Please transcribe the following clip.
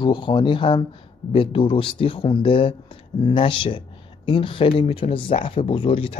روخوانی هم به درستی خونده نشه. این خیلی می‌تونه ضعف بزرگی.